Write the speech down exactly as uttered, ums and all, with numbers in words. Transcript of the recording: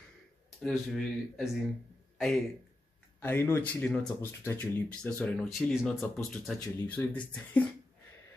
As in, I I know chili is not supposed to touch your lips. That's what I know. Chili is not supposed to touch your lips. So if this.